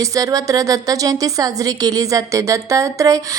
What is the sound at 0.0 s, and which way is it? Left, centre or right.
A woman's voice, right.